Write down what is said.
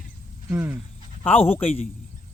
હાવ હુકાઈ જઈ.